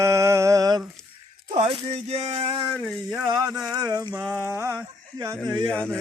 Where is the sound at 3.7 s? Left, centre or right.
Right.